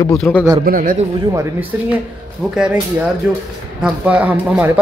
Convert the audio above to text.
कबूतरों का घर बनाना है। तो वो जो हमारे मिस्त्री हैं वो कह रहे हैं कि यार जो हमारे पास।